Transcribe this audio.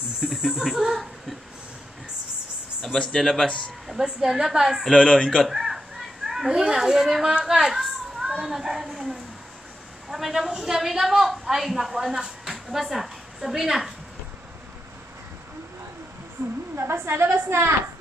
Labas dyan, labas. Labas dyan, labas. Hello, hello, ingkot. Dali na, ayan na yung mga cats. Tara na, tara na naman. Ah, may lamok dyan, may lamok. Ay, naku anak. Labas na. Sabrina. Labas na, labas na.